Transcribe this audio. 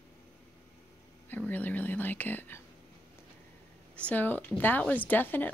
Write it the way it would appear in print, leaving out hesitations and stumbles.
I really, really like it. So that was definitely